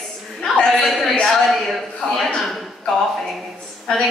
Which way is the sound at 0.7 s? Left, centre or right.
Centre.